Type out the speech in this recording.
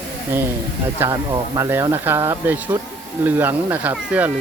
นี่อาจารย์ออกมาแล้วนะครับด้วยชุดเหลืองนะครับ เสื้อเหลือง